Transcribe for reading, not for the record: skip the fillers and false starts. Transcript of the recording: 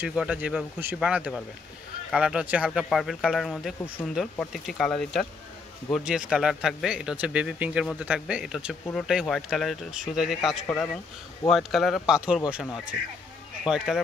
কটা যেভাবে খুশি বানাতে পারবেন। কালারটা হচ্ছে হালকা পার্পেল কালারের মধ্যে, খুব সুন্দর। প্রত্যেকটি কালার এটার গর্জিয়াস কালার থাকবে। এটা হচ্ছে বেবি পিঙ্কের মধ্যে থাকবে। এটা হচ্ছে পুরোটাই হোয়াইট কালারের সুতা দিয়ে কাজ করা এবং হোয়াইট কালারের পাথর বসানো আছে। White colour.